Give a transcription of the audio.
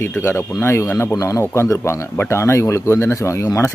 இருக்காரு அப்படின்னா இவங்க என்ன பண்ணுவாங்கன்னா உட்காந்துருப்பாங்க. பட் ஆனால் இவங்களுக்கு வந்து என்ன செய்வாங்க, இவங்க மனசு.